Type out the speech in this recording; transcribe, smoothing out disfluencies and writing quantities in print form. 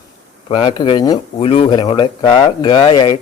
പ്രാക്ക് കഴിഞ്ഞ് ഉലൂഖലം, അവിടെ കാ ഗായായി.